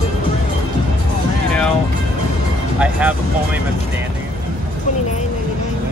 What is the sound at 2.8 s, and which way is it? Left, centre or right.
Music, centre.